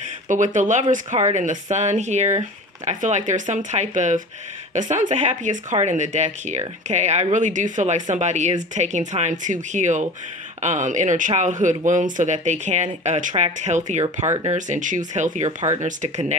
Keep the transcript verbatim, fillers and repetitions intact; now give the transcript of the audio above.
But with the Lover's card and the Sun here, I feel like there's some type of, the Sun's the happiest card in the deck here, okay? I really do feel like somebody is taking time to heal um, inner childhood wounds so that they can attract healthier partners and choose healthier partners to connect.